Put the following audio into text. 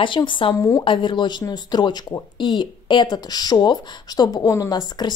В саму оверлочную строчку. И этот шов, чтобы он у нас красиво